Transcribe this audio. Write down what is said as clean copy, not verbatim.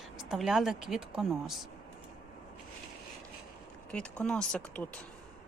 Вставляли квітконос. Квітконосик тут.